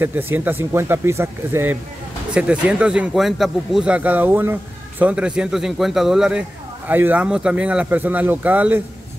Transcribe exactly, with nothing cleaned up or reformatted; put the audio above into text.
setecientas cincuenta pizzas, eh, setecientas cincuenta pupusas a cada uno, son trescientos cincuenta dólares. Ayudamos también a las personas locales.